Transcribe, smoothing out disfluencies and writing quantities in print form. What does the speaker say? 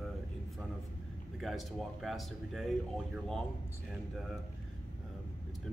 In front of the guys to walk past every day, all year long, and it's been.